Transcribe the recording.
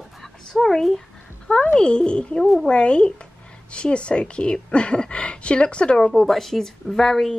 Sorry. Hi, you're awake. She is so cute. She looks adorable, but she's very